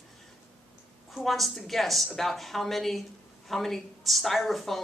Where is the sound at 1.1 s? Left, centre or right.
Centre.